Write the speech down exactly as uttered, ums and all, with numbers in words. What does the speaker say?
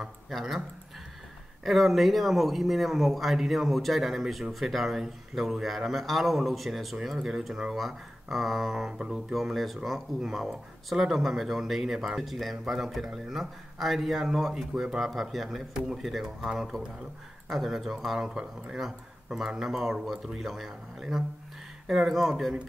ရပြီနော်အဲ့တော့ name နဲ့မှမဟုတ် email နဲ့မှမဟုတ် I D နဲ့မှမဟုတ်ကြိုက်တာနဲ့မိတ်ဆွေ filtering လုပ်လို့ရတယ်ဒါပေမဲ့အားလုံးကိုလုပ်ချင်တယ်ဆိုရင်တကယ်လို့ကျွန်တော်တို့ကအာဘယ်လိုပြောမလဲဆိုတော့ဥပမာပေါ့ select တော့မှတ်မယ်ကျွန်တော် name နဲ့ပါကြည့်လိုက်မယ်ဘာကြောင့်ဖြစ်တာလဲနော် I D က not equal ဘာဘာဖြစ်ရမလဲလေးမဖြစ်တဲ့ကောင်အားလုံးထုတ်လာလို့အဲ့ဒါဆိုတော့ကျွန်တော်အားလုံးထွက်လာပါလေနော်ဒီမှာ number of row ကသုံးလောက်ရလာလေနော်အဲ့တော့ဒီကောင်ကိုပြန်ပြီး